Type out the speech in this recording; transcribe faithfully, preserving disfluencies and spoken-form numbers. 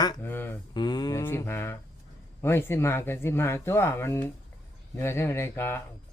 เออ อืม เหลือสิบห้าเฮ้ยสิบห้ากับสิบห้าตัวมันเหลือเท่าไรก็